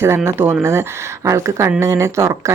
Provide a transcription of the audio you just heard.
തോന്നുന്നത്. ആൾക്ക് കണ്ണിങ്ങനെ തുറക്കാൻ.